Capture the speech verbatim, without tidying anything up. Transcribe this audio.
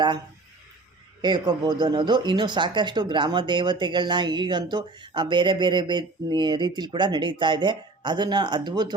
ಹೇಳ್ಕೊಬೋದು ಅನ್ನೋದು. ಇನ್ನೂ ಸಾಕಷ್ಟು ಗ್ರಾಮ ದೇವತೆಗಳನ್ನ ಈಗಂತೂ ಬೇರೆ ಬೇರೆ ಬೇ ರೀತಿಲಿ ಕೂಡ ನಡೀತಾ ಇದೆ. ಅದನ್ನು ಅದ್ಭುತ.